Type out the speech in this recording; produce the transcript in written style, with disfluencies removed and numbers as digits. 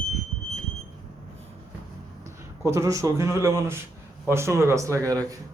কতটা শৌখিন হলে মানুষ ওয়াশরুমে গাছ লাগিয়ে রাখে।